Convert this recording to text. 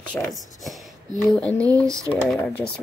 Just you and these three are just.